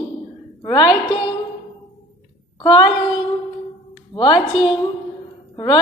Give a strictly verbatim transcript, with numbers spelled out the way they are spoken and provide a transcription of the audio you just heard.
Writing, calling, watching.